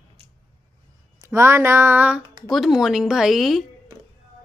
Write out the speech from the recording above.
वाना, good morning भाई।